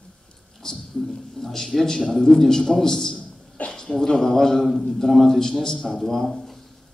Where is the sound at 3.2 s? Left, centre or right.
Left.